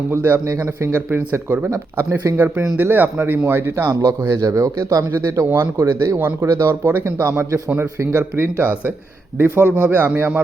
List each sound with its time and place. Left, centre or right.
0.1 s speech: right
0.4 s speech: right
2.0 s speech: right
2.7 s speech: right
4.2 s a man's voice: right
5.5 s a man's voice: right